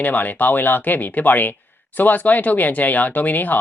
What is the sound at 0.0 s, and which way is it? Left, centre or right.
Speech, left.